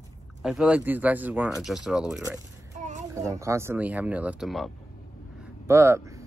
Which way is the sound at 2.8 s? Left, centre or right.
Right.